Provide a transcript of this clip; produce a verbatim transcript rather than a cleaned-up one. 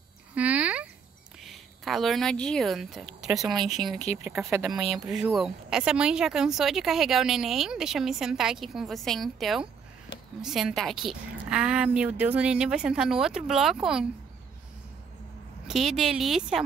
Hum? Calor não adianta. Trouxe um lanchinho aqui para café da manhã pro João. Essa mãe já cansou de carregar o neném? Deixa eu me sentar aqui com você então. Vamos sentar aqui. Ah, meu Deus, o neném vai sentar no outro bloco. Que delícia.